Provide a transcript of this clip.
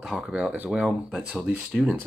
talk about as well. But so these students